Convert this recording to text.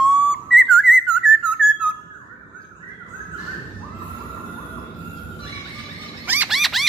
(no speech)